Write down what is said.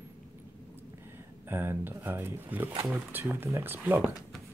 And I look forward to the next blog.